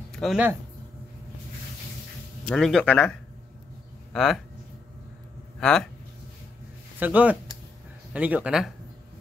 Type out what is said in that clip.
Ikaw na. Naligo ka na? Ha? Ha? Sagot! Naligo ka na?